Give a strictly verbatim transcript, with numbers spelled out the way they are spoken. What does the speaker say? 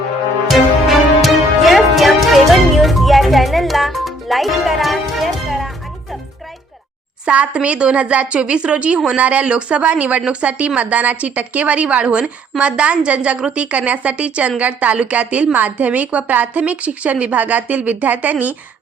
S M सेवन news या चॅनलला like करा, शेअर करा आणि सबस्क्राईब करा. सात मे दोन हजार चोवीस रोजी होणाऱ्या लोकसभा निवडणुकीसाठी मतदानाची टक्केवारी वाढवून मतदान जनजागृती करण्यासाठी चंदगड तालुक्यातील माध्यमिक व प्राथमिक शिक्षण विभागातील विद्यार्थ्यांनी.